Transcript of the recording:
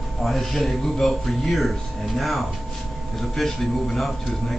Has been a blue belt for years and now is officially moving up to his next.